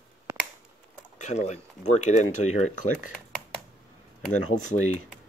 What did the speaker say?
Kind of like work it in until you hear it click, and then hopefully